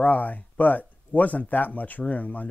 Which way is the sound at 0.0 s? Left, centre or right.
Left.